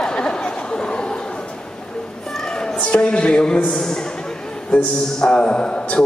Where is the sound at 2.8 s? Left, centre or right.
Left.